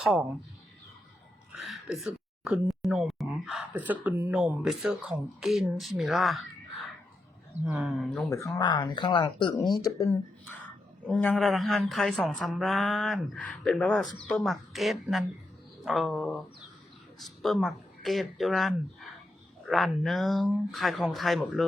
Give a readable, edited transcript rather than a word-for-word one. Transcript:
ของ ไปซื้อขนม ไปซื้อขนม ไปซื้อของกินใช่ไหมล่ะ ลงไปข้างล่างนี่ข้างล่างตึกนี้จะเป็น ยังร้านอาหารไทยสองสามร้าน เป็นแบบว่าซุปเปอร์มาร์เก็ตนั้น เออ ซุปเปอร์มาร์เก็ตอยู่ร้านหนึ่งขายของไทยหมดเล